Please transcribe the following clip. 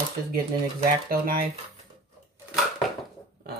Let's just get an X-Acto knife.